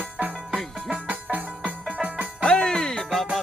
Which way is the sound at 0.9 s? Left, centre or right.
Right.